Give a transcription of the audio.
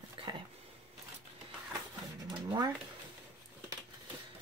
Okay. And one more.